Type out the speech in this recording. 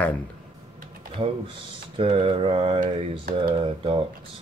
Posterizer dot.